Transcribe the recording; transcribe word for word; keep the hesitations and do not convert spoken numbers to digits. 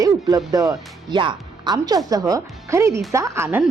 उपलब्ध. या आमच्यासह खरेदीचा आनंद.